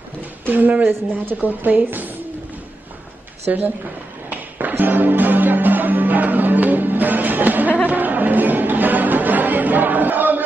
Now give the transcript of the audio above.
Do you remember this magical place? Seriously?